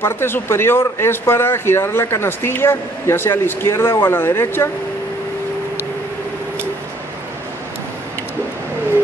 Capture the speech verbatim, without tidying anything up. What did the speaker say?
Parte superior es para girar la canastilla, ya sea a la izquierda o a la derecha.